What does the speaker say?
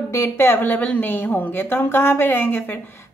Date पे available नहीं होंगे, तो हम कहाँ पे रहेंगे फिर?